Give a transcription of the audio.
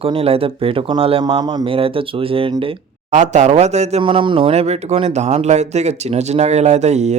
ఇలా అయితే పెట్టుకునాలే మామ, మీరైతే చూసేయండి. ఆ తర్వాత అయితే మనం నూనె పెట్టుకొని దాంట్లో అయితే ఇక చిన్న చిన్నగా ఇలా అయితే.